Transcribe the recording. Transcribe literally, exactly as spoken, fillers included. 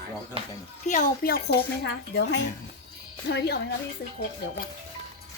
เราเครื่องแกง พี่เอาพี่เอาโค้กไหมคะ เดี๋ยวให้ ทำไมพี่เอาไหมคะพี่ซื้อโค้กเดี๋ยวว่า